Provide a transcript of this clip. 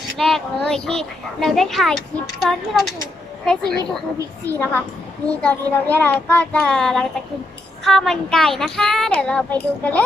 แรกเลยที่เราได้ถ่ายคลิปตอนที่เราอยู่ใช้ชีวิตอยู่คือพิกซีนะคะ นี่ตอนนี้เราเนี่ยเราก็จะกินข้าวมันไก่นะคะ เดี๋ยวเราไปดูกันเลย